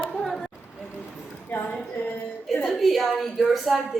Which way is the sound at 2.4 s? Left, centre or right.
Centre.